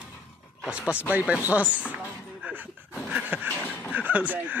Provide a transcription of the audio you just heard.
Paspas bay, paspas.